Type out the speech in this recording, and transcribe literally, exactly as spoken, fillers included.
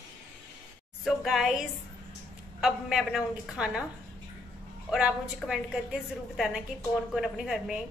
So guys, अब मैं बनाऊंगी खाना और आप मुझे कमेंट करके ज़रूर बताना कि कौन कौन अपने घर में।